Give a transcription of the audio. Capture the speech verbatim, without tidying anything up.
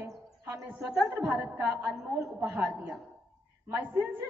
हमें स्वतंत्र भारत का अनमोल उपहार दिया। My sincere.